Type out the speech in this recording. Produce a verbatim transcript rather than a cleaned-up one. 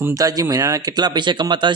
ફૂમતાજી મહિનાના કેટલા પૈસા કમાતા?